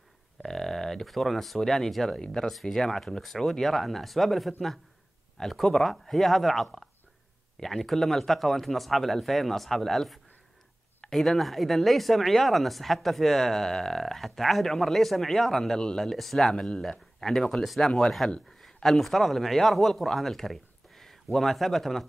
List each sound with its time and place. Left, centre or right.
0.4 s speech: centre